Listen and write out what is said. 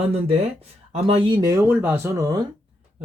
나왔는데 아마 이 내용을 봐서는